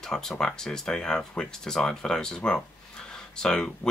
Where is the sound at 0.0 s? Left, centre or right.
Centre.